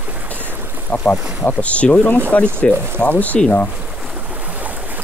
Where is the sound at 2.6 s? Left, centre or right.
Centre.